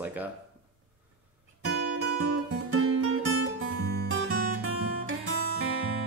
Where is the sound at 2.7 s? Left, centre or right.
Right.